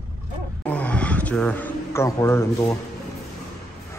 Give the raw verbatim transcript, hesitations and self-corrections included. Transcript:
哇，今儿干活的人多。